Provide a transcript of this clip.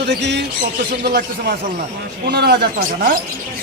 দেখি কত সুন্দর লাগতেছে মাশাআল্লাহ। 15,000 টাকা না?